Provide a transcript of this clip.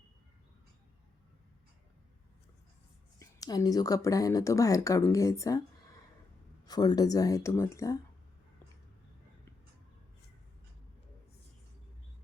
आणि जो कपडा आहे ना तो बाहेर काढून घ्यायचा, फोल्ड जो आहे तो मधला.